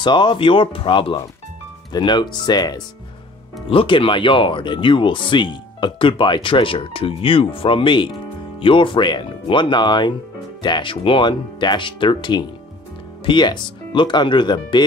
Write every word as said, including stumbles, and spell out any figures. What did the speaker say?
Solve your problem. The note says, look in my yard and you will see a goodbye treasure to you from me, your friend one nine dash one dash thirteen. P S. Look under the big